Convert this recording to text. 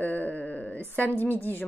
Samedi midi, je